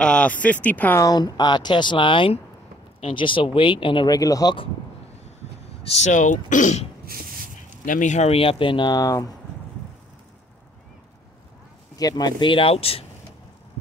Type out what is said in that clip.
50-pound test line and just a weight and a regular hook. So let me hurry up and get my bait out.